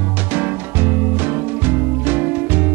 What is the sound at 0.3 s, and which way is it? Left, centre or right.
Music, right.